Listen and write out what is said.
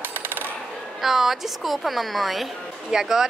Oh, desculpa, mamãe. E agora